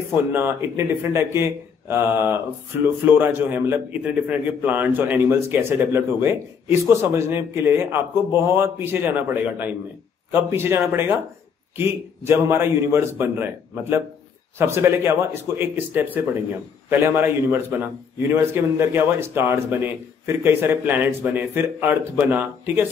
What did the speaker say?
फोना, इतने different type के फ्लोरा जो है, मतलब इतने डिफरेंट टाइप के प्लांट्स और एनिमल्स कैसे डेवलप्ड हो गए, इसको समझने के लिए आपको बहुत पीछे जाना पड़ेगा टाइम में। कब पीछे जाना पड़ेगा? कि जब हमारा यूनिवर्स बन रहा है। मतलब सबसे पहले क्या हुआ, इसको एक स्टेप से पढ़ेंगे हम। पहले हमारा यूनिवर्स बना, यूनिवर्स के अंदर क्या हुआ, स्टार्स बने, फिर कई सारे प्लैनेट्स बने, फिर अर्थ बना, ठीक है।